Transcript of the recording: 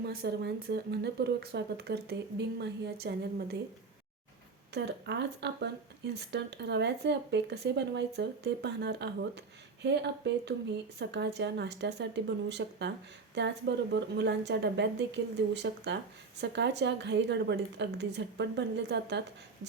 तुम्हा सर्वांचं मनपूर्वक स्वागत करते बिंग माही या चॅनलमध्ये. तर आज आपण इन्स्टंट रव्याचे अप्पे कसे बनवायचं ते पाहणार आहोत. हे अप्पे तुम्ही सकाळच्या नाश्त्यासाठी बनवू शकता, त्याचबरोबर मुलांच्या डब्यात देखील देऊ शकता. सकाळच्या घाई गडबडीत अगदी झटपट बनले जातात.